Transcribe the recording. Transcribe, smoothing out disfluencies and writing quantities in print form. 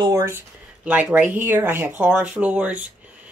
Floors, like right here, I have hard floors.